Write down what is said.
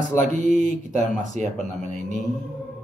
Selagi kita masih apa namanya ini.